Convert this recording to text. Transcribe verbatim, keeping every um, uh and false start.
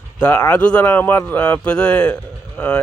তা আজও যারা আমার পেজে।